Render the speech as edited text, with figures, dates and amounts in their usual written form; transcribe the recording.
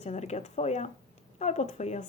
Energia Twoja albo Twojej